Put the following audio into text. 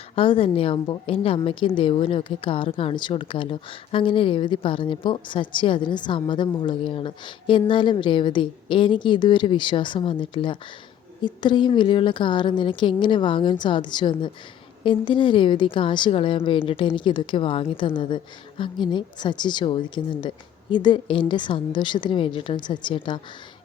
അത് തന്നെയാകുമ്പോൾ എന്റെ അമ്മയ്ക്കും ദേവുവിനും ഒക്കെ കാറ് കാണിച്ചു കൊടുക്കാമല്ലോ. അങ്ങനെ രേവതി പറഞ്ഞപ്പോൾ സച്ചി അതിന് സമ്മതം മൂളുകയാണ്. എന്നാലും രേവതി, എനിക്ക് ഇതുവരെ വിശ്വാസം വന്നിട്ടില്ല, ഇത്രയും വിലയുള്ള കാറ് നിനക്ക് എങ്ങനെ വാങ്ങാൻ സാധിച്ചുവെന്ന്. എന്തിനാ രേവതി കാശ് കളയാൻ വേണ്ടിയിട്ട് എനിക്കിതൊക്കെ വാങ്ങിത്തന്നത്? അങ്ങനെ സച്ചി ചോദിക്കുന്നുണ്ട്. ഇത് എന്റെ സന്തോഷത്തിന് വേണ്ടിയിട്ടാണ് സച്ചിയേട്ടാ.